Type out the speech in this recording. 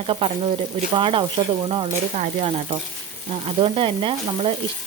ഒക്കെ പറയുന്നത് ഒരുപാട് ഔഷധ ഗുണമുള്ളൊരു കാര്യമാണ് കേട്ടോ. അതുകൊണ്ട് തന്നെ നമ്മൾ.